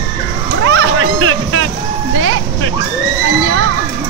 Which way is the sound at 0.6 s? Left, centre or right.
Right.